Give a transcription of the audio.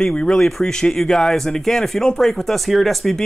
We really appreciate you guys. And again, if you don't break with us here at SBB,